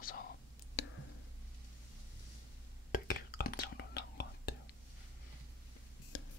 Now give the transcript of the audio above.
되게 깜짝 놀란 것 같아요.